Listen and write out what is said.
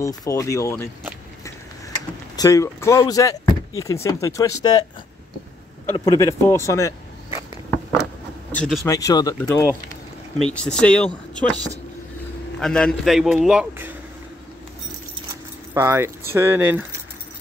For the awning. To close it, you can simply twist it. Got to put a bit of force on it to just make sure that the door meets the seal. Twist, and then they will lock by turning.